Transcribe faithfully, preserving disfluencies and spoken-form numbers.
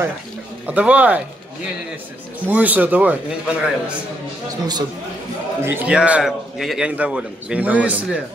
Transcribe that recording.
А давай! Не-не-не, все, все. В смысле, давай? Мне не понравилось. В смысле? Я, я, я недоволен. Я недоволен. В смысле?